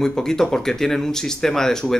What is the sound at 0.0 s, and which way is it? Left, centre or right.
Speech, centre.